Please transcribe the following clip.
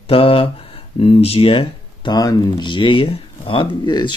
Tanger، Tanger، دي.